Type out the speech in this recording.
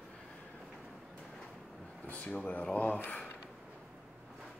To seal that off.